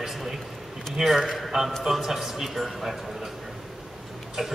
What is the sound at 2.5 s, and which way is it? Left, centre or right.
Speech, centre.